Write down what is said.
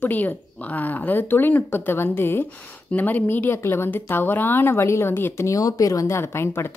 அதாவது தொழில்நுட்பத்தை வந்து இந்த மாதிரி மீடியாக்களை வந்து தவறான வழியில் வந்து எத்தனையோ பேர் வந்து அதை பயன்படுத்த.